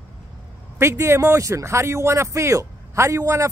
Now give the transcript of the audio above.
Pick the emotion. How do you want to feel? How do you want to